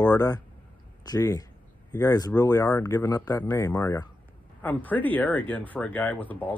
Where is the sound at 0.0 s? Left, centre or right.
Centre.